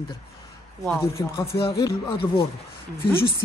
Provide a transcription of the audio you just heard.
درهم. هذه كنبقى فيها غير هذا البوردو فيه جوج.